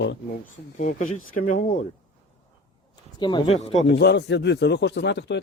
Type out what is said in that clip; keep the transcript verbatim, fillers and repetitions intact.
Ну, покажіть, з ким я говорю. Ну ви З ким маю честь говорити? Ну хто такий? зараз я дивіться, ви хочете знати, хто я?